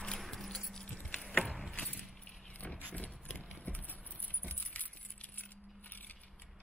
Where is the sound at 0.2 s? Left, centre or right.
Centre.